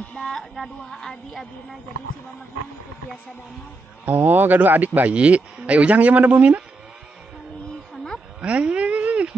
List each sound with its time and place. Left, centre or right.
0.1 s speech: centre
4.0 s speech: right
7.9 s cattle: centre
8.4 s speech: right